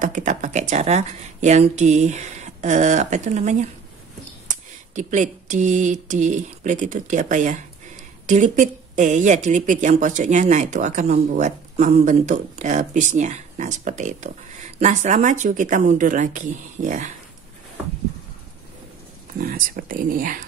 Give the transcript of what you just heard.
Atau kita pakai cara yang di apa itu namanya, di plate, di plate itu di apa ya, dilipit, ya dilipit yang pojoknya. Nah, itu akan membentuk bisnya. Nah, seperti itu. Nah, setelah maju kita mundur lagi ya. Nah, seperti ini ya.